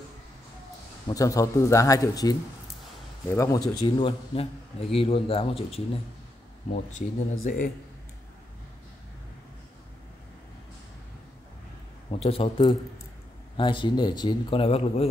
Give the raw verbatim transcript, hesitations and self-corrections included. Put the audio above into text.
một trăm sáu mươi tư giá hai triệu chín. Để bác một triệu chín luôn nhé. Để ghi luôn giá một triệu chín này. một chín cho nó dễ. một trăm sáu mươi tư, hai chín để chín, con này bác được.